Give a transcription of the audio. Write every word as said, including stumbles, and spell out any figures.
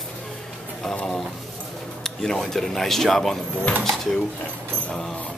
Um, you know, and did a nice job on the boards too. Um,